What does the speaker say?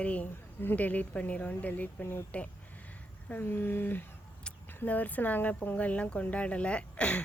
சரி delete பண்ணிடுவோன்னு delete பண்ணி விட்டேன். இந்த வருஷம் நாங்கள் பொங்கல்லாம் கொண்டாடலை.